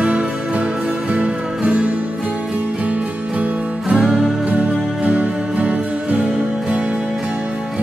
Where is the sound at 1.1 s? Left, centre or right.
Right.